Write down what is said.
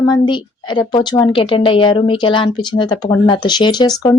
మంది రెప్పోత్సవానికి అటెండ్ అయ్యారు. మీకు ఎలా అనిపించిందో తప్పకుండా నాతో షేర్ చేసుకోండి.